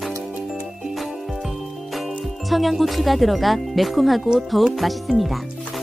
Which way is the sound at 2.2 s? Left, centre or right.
Centre.